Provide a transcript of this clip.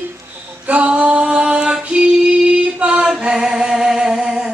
God keep our land.